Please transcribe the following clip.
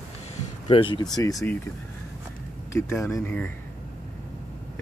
But as you can see, so you can get down in here.